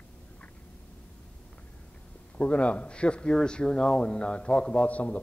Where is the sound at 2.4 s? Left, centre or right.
Left.